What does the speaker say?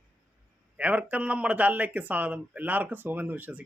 ഏവർക്കും നമ്മുടെ ചാനലിലേക്ക് സ്വാഗതം. എല്ലാവർക്കും സുഖമെന്ന് വിശ്വസിക്കുന്നു.